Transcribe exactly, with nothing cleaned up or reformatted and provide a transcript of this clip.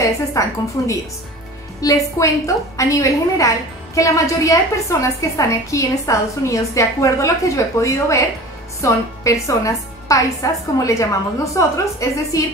Ustedes están confundidos. Les cuento a nivel general que la mayoría de personas que están aquí en Estados Unidos, de acuerdo a lo que yo he podido ver, son personas paisas, como le llamamos nosotros, es decir,